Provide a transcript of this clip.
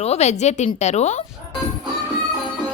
వెజ్జే తింటారు.